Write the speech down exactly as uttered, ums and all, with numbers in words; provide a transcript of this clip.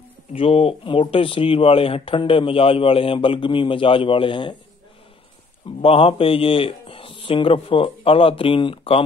जो मोटे शरीर वाले हैं, ठंडे मिजाज वाले हैं, बलगमी मिजाज वाले हैं, वहाँ पे ये सिंगरफ आला तरीन काम।